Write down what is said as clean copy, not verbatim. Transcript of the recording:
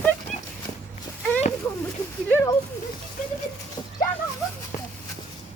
En sonunda şükürler olsun. Dakikada bir canımız işte.